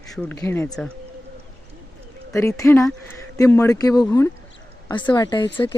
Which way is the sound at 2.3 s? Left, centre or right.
Centre.